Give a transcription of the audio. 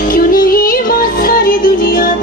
क्यों नहीं बात सारी दुनिया।